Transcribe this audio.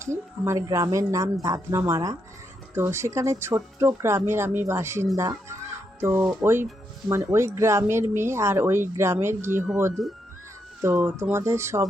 আমার গ্রামের নাম দাদনামারা। তো সেখানে ছোট্ট গ্রামের আমি বাসিন্দা। তো ওই গ্রামের মেয়ে আর ওই গ্রামের গৃহবধূ। তো তোমাদের সব।